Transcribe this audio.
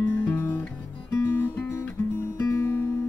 (no speech)